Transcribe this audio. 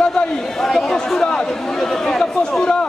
Aí, fica posturado, fica posturado.